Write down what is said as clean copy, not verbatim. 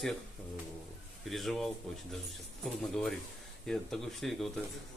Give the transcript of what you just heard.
Всех переживал очень, даже сейчас трудно говорить. Я такое впечатление, как будто.